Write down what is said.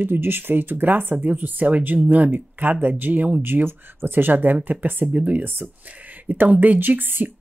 E desfeito. Graças a Deus o céu é dinâmico, cada dia é um dia, você já deve ter percebido isso. Então, dedique-se.